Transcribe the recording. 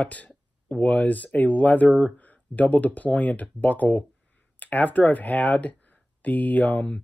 Was a leather double deployant buckle. After I've had the